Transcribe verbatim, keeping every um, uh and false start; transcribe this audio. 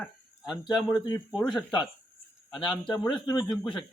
आमच्यामुळे तुम्ही पळू शकतात आणि आमच्यामुळेच तुम्ही जिंकू शकता.